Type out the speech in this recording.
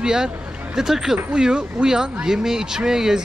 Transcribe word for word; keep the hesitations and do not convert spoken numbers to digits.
Bir yer de takıl, uyu, uyan, yemeğe içmeye gez.